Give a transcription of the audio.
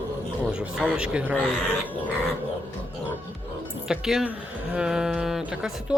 Вон же русалочки грають. Така ситуація.